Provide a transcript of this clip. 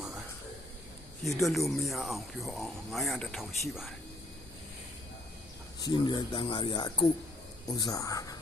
ရေတွက်လို့မရအောင်ပြောအောင်900 1000ရှိပါတယ်။ရှိနေတဲ့တန်ဃာတွေကအခုဥစ္စာ။